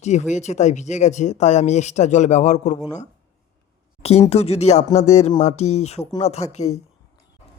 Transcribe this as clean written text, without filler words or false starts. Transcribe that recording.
হয়েছে তাই ভিজে গেছে, তাই আমি এক্সট্রা জল ব্যবহার করব না। কিন্তু যদি আপনাদের মাটি শুকনা থাকে।